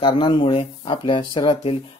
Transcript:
कारणांमुळे आपल्या शरीरातील.